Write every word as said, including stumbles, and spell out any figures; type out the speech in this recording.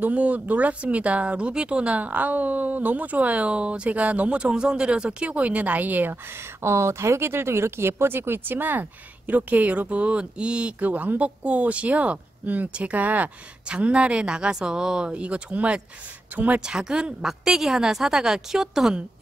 너무 놀랍습니다. 루비도나, 아우, 너무 좋아요. 제가 너무 정성 들여서 키우고 있는 아이예요. 어, 다육이들도 이렇게 예뻐지고 있지만, 이렇게 여러분, 이 그 왕벚꽃이요. 음, 제가 장날에 나가서 이거 정말, 정말 작은 막대기 하나 사다가 키웠던.